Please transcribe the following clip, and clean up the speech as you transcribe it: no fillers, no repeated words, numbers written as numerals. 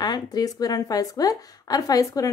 And 3 square and 5 square or 5 square.